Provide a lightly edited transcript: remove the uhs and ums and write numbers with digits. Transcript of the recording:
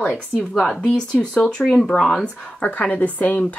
You've got these two, Sultry and Bronze, are kind of the same